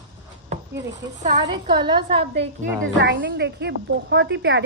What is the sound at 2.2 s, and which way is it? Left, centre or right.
A woman's voice, right.